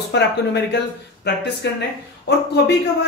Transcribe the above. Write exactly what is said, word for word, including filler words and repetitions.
उस पर आपको न्यूमेरिकल प्रैक्टिस करना है। और कभी कभार।